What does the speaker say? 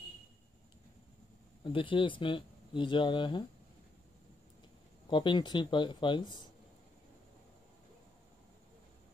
देखिए इसमें ये जा रहा है कॉपिंग 3 फाइल्स।